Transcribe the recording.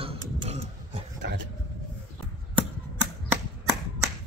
تعال.